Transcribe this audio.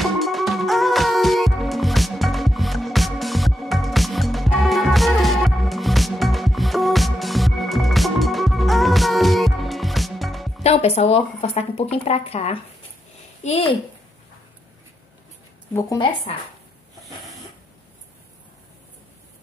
Então, pessoal, ó, vou afastar aqui um pouquinho pra cá. E vou começar.